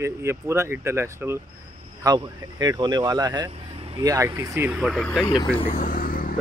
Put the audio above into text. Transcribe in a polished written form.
ये पूरा international hub head होने वाला है। ये ITC Infotech का ये बिल्डिंग।